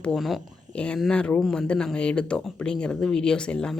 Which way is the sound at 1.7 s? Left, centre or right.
Centre.